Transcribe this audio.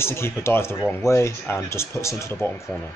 The keeper dive the wrong way and just puts into the bottom corner.